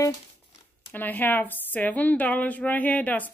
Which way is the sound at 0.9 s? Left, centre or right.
Left.